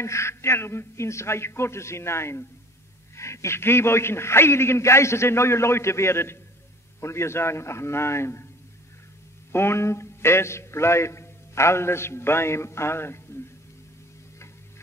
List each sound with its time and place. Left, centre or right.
0.0 s a man's voice: left
9.5 s a man's voice: left